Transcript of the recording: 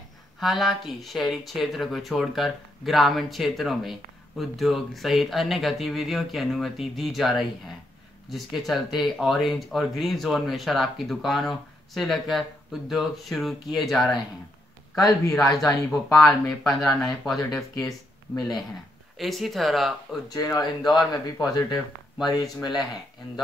हालांकि शहरी क्षेत्र को छोड़कर ग्रामीण क्षेत्रों में उद्योग सहित अन्य गतिविधियों की अनुमति दी जा रही है, जिसके चलते ऑरेंज और ग्रीन जोन में शराब की दुकानों से लेकर उद्योग शुरू किए जा रहे हैं। कल भी राजधानी भोपाल में 15 नए पॉजिटिव केस मिले हैं। इसी तरह उज्जैन और इंदौर में भी पॉजिटिव मरीज मिले हैं। इंदौर।